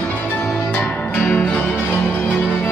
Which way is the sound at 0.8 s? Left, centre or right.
Centre.